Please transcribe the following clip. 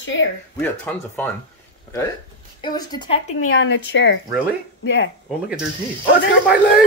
Chair. We had tons of fun. Eh? It was detecting me on the chair. Really? Yeah. Oh, look at there's me. Oh, it's got my leg!